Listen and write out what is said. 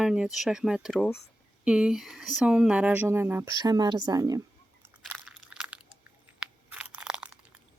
3 metrów i są narażone na przemarzanie.